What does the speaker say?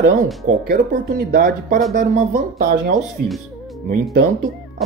Qualquer oportunidade para dar uma vantagem aos filhos. No entanto, a